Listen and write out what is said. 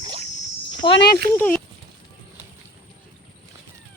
ওখানে কিন্তু।